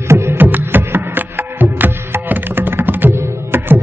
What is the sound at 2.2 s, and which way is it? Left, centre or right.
Tabla, right.